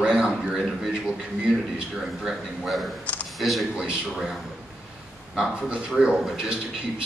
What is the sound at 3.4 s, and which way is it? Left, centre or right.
Speech, centre.